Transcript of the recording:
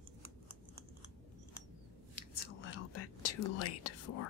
It's a little bit too late for.